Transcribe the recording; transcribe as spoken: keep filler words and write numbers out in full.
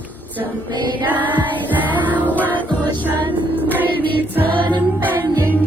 จำไม่ได้แล้วว่าตัวฉันไม่มีเธอนั้นเป็นยัง